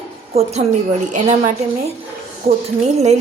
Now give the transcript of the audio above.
કોથમીર વડી. એના માટે મેં કોથમીર લઈ.